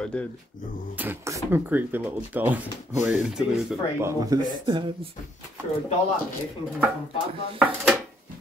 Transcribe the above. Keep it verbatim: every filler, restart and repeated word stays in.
I did. Some creepy little doll waiting until he was at the bottom of the stairs. Threw a doll at me thinking some bad man.